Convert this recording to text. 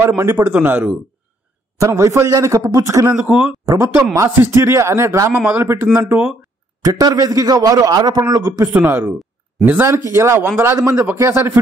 వారు మండిపడుతున్నారు. తన వైఫల్యాన్ని కప్పిపుచ్చుకునేందుకు ప్రభుత్వం మాస్ హిస్టీరియా అనే డ్రామా మొదలుపెట్టిందంటూ ట్విట్టర్ వేదికగా వారు ఆరోపణలు గుప్పిస్తున్నారు. నిజానికి ఇలా వందలాది మంది ఒకేసారి.